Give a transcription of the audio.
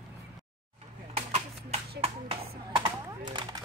You have to smash it through the side. Yeah.